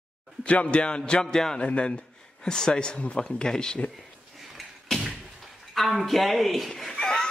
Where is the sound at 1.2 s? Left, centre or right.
Centre.